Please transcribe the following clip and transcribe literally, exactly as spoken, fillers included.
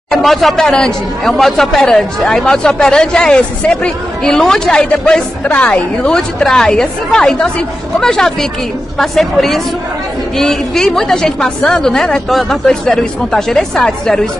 É modus operandi, é um modus operandi. Aí modus operandi é esse, sempre ilude, aí depois trai, ilude, trai, assim vai. Então assim, como eu já vi que passei por isso e vi muita gente passando, né? Nós dois fizeram isso com o Tajereissati, fizeram isso.